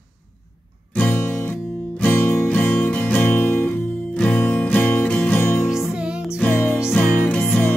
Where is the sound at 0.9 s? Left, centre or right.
Left.